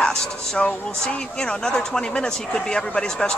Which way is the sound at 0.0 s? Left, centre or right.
Centre.